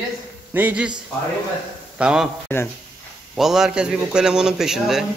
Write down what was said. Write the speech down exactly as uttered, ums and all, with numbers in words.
Ne yiyeceğiz? Tamam. Aynen. Vallahi herkes bir bukalemunun peşinde.